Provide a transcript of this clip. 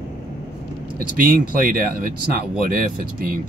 It's being played out. It's not what if it's being